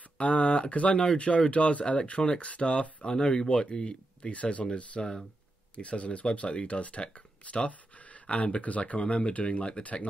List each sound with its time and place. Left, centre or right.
0.2 s speech: left
4.3 s speech: left
5.0 s speech: centre
5.8 s speech: left